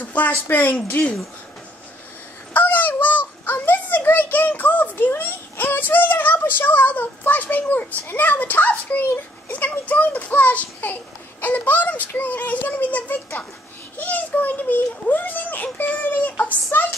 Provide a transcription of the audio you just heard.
The flashbang do? Okay, well, this is a great game, Call of Duty, and it's really going to help us show how the flashbang works. And now the top screen is going to be throwing the flashbang, and the bottom screen is going to be the victim. He is going to be losing in parity of sight.